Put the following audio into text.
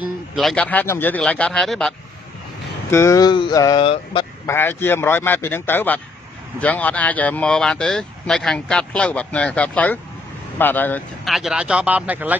កន្លែងកើតហេតុខ្ញុំនិយាយពីកន្លែងកើតហេតុទេបាទគឺបិទប្រហែលជា100ម៉ែត្រពីហ្នឹងទៅបាទអញ្ចឹងអត់អាចមកបានទេនៅខាងកាត់ផ្លូវបាទនៅខាងកាត់ផ្លូវបាទអាចចរាចរណ៍បានផ្នែកខាងលិច។